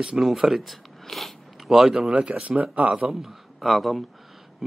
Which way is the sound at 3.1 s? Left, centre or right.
Centre.